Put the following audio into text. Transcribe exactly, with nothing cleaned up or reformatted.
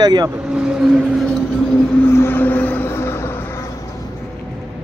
यहाँ पे।